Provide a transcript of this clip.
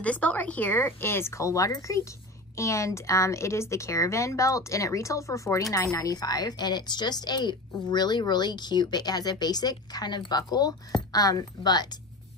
This belt right here is Coldwater Creek, and it is the Caravan belt, and it retailed for $49.95, and it's just a really, really cute, it has a basic kind of buckle, but